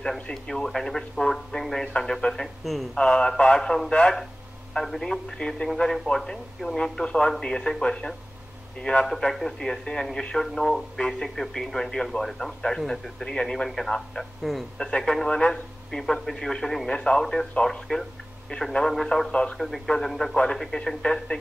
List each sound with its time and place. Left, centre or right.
0.0 s a man's voice: centre
3.0 s a man's voice: centre
19.3 s a man's voice: centre
19.6 s a man's voice: centre